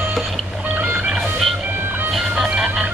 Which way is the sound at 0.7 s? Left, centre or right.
Right.